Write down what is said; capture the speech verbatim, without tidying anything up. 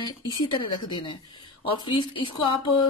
इसी तरह रख देना है। और फ्रीज इसको आप।